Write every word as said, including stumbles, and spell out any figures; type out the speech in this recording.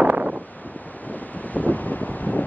(no speech)